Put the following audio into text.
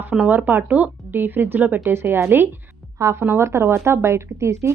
Half an hour పాటు deep ఫ్రిడ్జ్లో పెట్టేసేయాలి. Half an hour తర్వాత బయటకు తీసి.